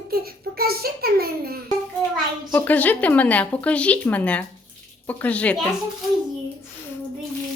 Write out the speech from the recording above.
Покажите мене. Покажите мене, покажіть мене. Покажите. Я же поїду. Буду.